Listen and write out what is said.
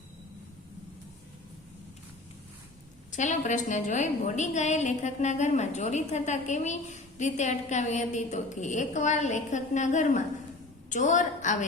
છેલ્લો પ્રશ્ન જોઈ, બોડીગાએ લેખકના ઘરમાં ચોરી થતા કેવી રીતે અટકાવી હતી? તો કે એકવાર લેખકના ઘરમાં ચોર આવે.